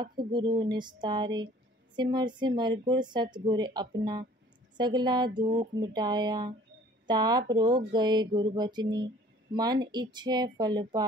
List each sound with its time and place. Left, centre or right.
0.2 s speech: right